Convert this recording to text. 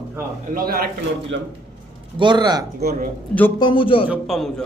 হ্যাঁ, লগে আরেকটা নোট দিলাম। গররা। গররা। জোপ্পা মুজল। জোপ্পা মুজা।